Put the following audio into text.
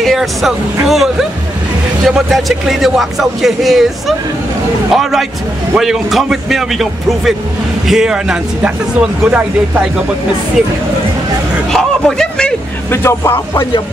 Hair so good. You must tell she clean the wax out your hairs. All right, well, you're gonna come with me and we're gonna prove it. Here, Anancy, that is one good idea, Tiger, but me sick. How about if me jump off on your